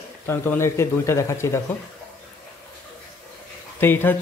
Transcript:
তো আমি তোমাদেরকে দইটা দেখাচ্ছি, দেখো। তো এটা।